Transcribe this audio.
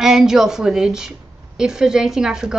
And your footage. If there's anything I forgot.